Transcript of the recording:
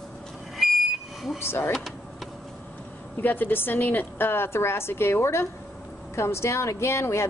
Oops, sorry. You got the descending thoracic aorta. Comes down again. We have